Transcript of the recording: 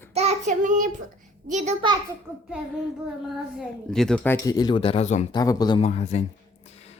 Та це мені діду Петя купив, він був в магазині. Діду Петя і Люда разом, та ви були в магазині.